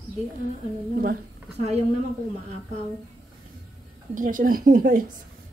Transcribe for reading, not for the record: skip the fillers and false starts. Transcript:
Di, ano na. Diba? Sayang naman kung umaapaw. Hindi nga siya nanghinayas.